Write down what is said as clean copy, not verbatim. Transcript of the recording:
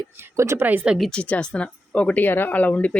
కొంచెం ప్రైస్ తగ్గించి ఇచ్చేస్తున్నా. 1.5 అలా ఉండిపోయి.